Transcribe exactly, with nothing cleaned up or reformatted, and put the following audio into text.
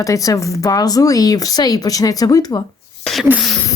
Це в базу, і все, і почнеться битва.